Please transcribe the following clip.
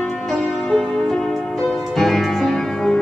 (no speech)